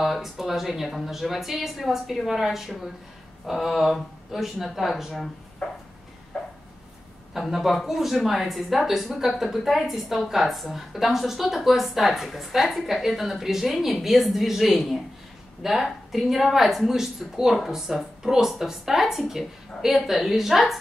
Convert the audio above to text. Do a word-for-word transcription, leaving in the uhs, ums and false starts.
Из положения там на животе, если вас переворачивают. Точно так же там на боку вжимаетесь, да, то есть вы как-то пытаетесь толкаться. Потому что что такое статика? Статика — это напряжение без движения. Да? Тренировать мышцы корпуса просто в статике — это лежать.